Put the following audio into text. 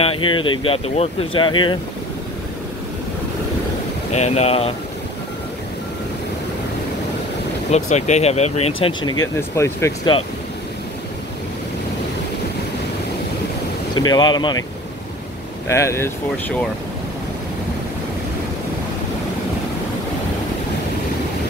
Out here, they've got the workers out here, and looks like they have every intention of getting this place fixed up. It's gonna be a lot of money. That is for sure.